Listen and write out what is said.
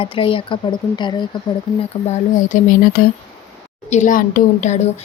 రాత్రి అయ్యాక పడుకుంటారు. ఇక పడుకున్నాక బాలు అయితే మీనాతో ఇలా అంటూ ఉంటాడు.